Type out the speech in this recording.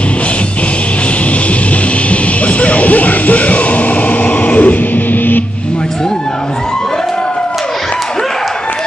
Mic's really loud.